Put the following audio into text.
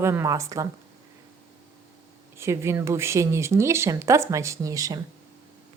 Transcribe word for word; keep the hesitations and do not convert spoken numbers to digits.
Маслом, щоб він був ще ніжнішим та смачнішим.